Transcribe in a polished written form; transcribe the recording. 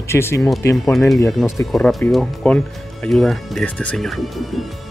Muchísimo tiempo en el diagnóstico rápido con ayuda de este señor.